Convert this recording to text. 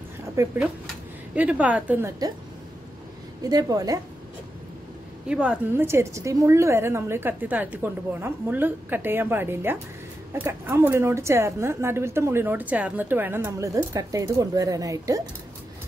അപ്പോൾ എപ്പോഴും ഈ ഒരു ഭാഗത്ത് നിന്നിട്ട് ഇതേപോലെ ഈ ഭാഗത്ത് നിന്ന് ചെരിച്ചിട്ട് ഈ മുള്ള് വരെ നമ്മൾ കത്തി താഴ്ത്തി കൊണ്ടുപോകണം. മുള്ള് കട്ട് ചെയ്യാൻ പാടില്ല. ആ മുള്ളിനോട് ചേർന്ന്, നടുവിലത്തെ മുള്ളിനോട് ചേർന്നിട്ട് വേണം നമ്മളിത് കട്ട് ചെയ്ത് കൊണ്ടുവരാനായിട്ട്.